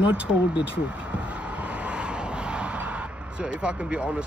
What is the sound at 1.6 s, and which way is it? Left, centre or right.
Vehicle, right.